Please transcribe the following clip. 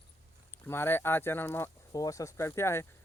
મારે આ ચેનલમાં 100 સબસ્ક્રાઈબ થયા છે.